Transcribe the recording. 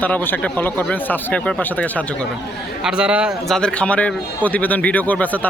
তারা অবশ্যই একটা ফলো করবেন, সাবস্ক্রাইব করে পাশে থেকে সাহায্য করবেন। আর যাদের খামারের প্রতিবেদন ভিডিও করবে আছে, তারা।